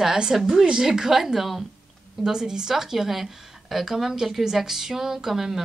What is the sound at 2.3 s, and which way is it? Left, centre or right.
A woman's voice, right.